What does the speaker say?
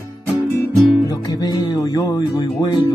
Lo que veo y oigo y huelo.